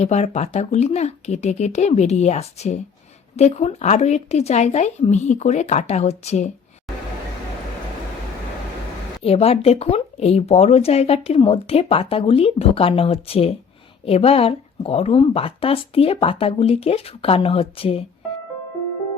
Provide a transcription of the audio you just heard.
এবার পাতাগুলি না কেটে কেটে বেরিয়ে আসছে। দেখুন, আরও একটি জায়গায় মিহি করে কাটা হচ্ছে। এবার দেখুন, এই বড় জায়গাটির মধ্যে পাতাগুলি ঢোকানো হচ্ছে। এবার গরম বাতাস দিয়ে পাতাগুলিকে শুকানো হচ্ছে।